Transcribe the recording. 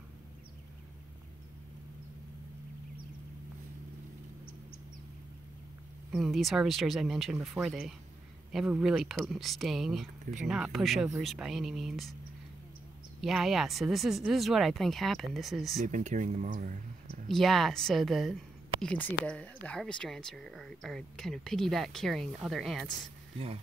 And these harvesters I mentioned before, they have a really potent sting. Look, they're not pushovers by any means. Yeah. So this is what I think happened. This is they've been carrying them over. Yeah. So you can see the harvester ants are kind of piggyback carrying other ants. Yeah.